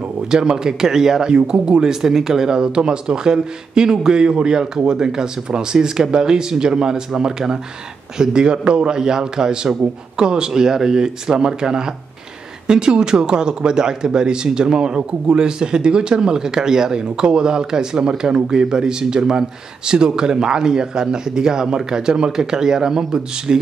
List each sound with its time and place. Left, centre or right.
0.3 s speech: centre